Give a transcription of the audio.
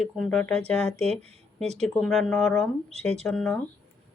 কুমড়োটা যাতে মিষ্টি কুমড়া নরম সেজন্য।